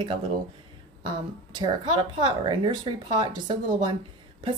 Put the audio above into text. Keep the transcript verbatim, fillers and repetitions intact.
Take a little um, terracotta pot or a nursery pot, just a little one, put